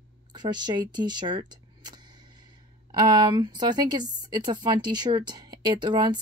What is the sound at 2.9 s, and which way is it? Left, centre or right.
Speech, centre.